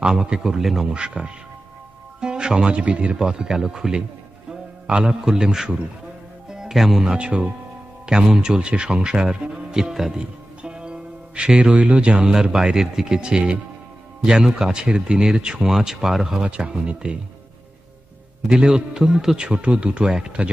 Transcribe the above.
আমাকে করলে নমস্কার। সমাজবিধির পথ গেল খুলে। আলাপ করলেম শুরু, কেমন আছো, কেমন চলছে সংসার ইত্যাদি। সে রইল জানলার বাইরের দিকে চেয়ে, যেন কাছের দিনের ছোঁয়াচ পার হওয়া চাহনিতে। দিলে অত্যন্ত ছোট দুটো একটা।